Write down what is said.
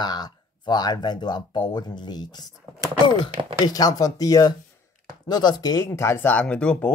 Vor allem, wenn du am Boden liegst. Ich kann von dir nur das Gegenteil sagen, wenn du am Boden